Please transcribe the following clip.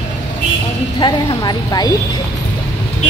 और इधर है हमारी बाइक।